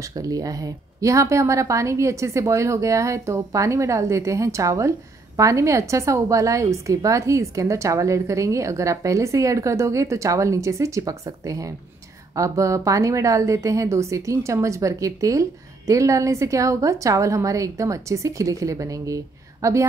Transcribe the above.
कर लिया है। यहाँ पे हमारा पानी भी अच्छे से बॉईल हो गया है, तो पानी में डाल देते हैं चावल। पानी में अच्छा सा उबाल आए उसके बाद ही इसके अंदर चावल ऐड करेंगे। अगर आप पहले से ही ऐड कर दोगे तो चावल नीचे से चिपक सकते हैं। अब पानी में डाल देते हैं 2 से 3 चम्मच भर के तेल। तेल डालने से क्या होगा, चावल हमारे एकदम अच्छे से खिले खिले बनेंगे। अब यहाँ